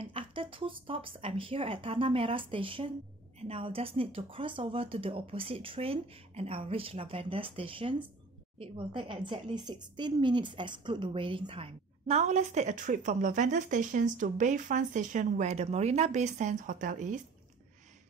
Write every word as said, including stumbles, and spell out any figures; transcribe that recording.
And after two stops, I'm here at Tanah Merah Station, and I'll just need to cross over to the opposite train and I'll reach Lavender Station. It will take exactly sixteen minutes, exclude the waiting time. Now let's take a trip from Lavender Station to Bayfront Station, where the Marina Bay Sands Hotel is.